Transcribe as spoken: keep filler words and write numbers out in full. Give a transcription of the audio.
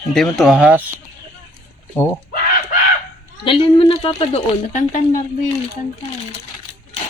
Hindi mo to ahas. Oo. Dalhin mo na, Papa, doon. Tantan, Marvin. Tantan.